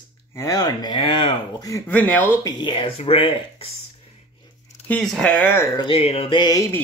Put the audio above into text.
Oh no, Vanellope has Rex. He's her little baby.